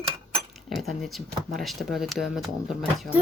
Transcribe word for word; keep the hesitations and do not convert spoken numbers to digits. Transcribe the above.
Evet anneciğim, Maraş'ta böyle dövme dondurma diyorlar.